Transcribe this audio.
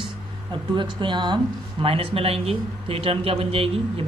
अब 2x को यहाँ हम माइनस में लाएंगे तो ये टर्म क्या बन जाएगी, ये।